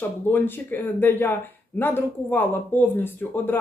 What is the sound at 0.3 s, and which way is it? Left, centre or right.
Speech, left.